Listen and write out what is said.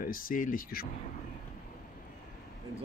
Ist selig gesprochen.